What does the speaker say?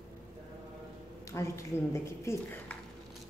Olha que linda que fica.